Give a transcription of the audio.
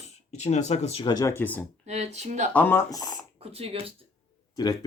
İçinden sakız çıkacağı kesin. Evet, şimdi Ama kutuyu göster. Direkt.